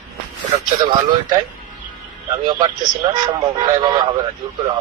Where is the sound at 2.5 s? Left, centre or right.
Centre.